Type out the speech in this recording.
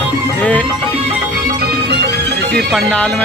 ये इसी पंडाल में।